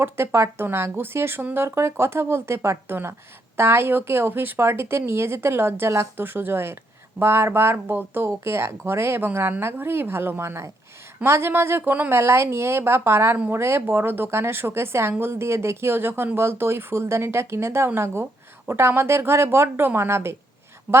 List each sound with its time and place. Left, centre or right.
0.0 s a woman's voice: right